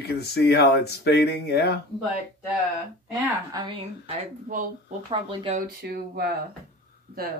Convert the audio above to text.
You can see how it's fading, yeah. But, yeah, I mean, we'll probably go to the